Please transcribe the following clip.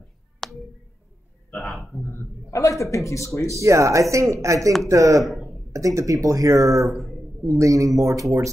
The hand. I like the pinky squeeze. Yeah, I think the people here are leaning more towards.